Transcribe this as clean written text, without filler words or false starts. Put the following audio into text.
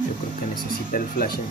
Yo creo que necesita el flash.